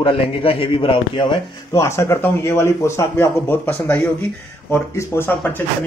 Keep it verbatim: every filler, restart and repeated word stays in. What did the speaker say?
पूरा लहंगे का हेवी भराव किया हुआ है। तो आशा करता हूँ ये वाली पोशाक भी आपको बहुत पसंद आई होगी और इस पोशाक परचेज करने।